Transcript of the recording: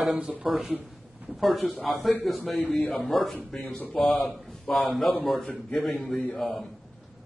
Items are purchased. I think this may be a merchant being supplied by another merchant giving the